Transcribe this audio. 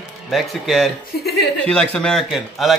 Mexican. She likes American. I like.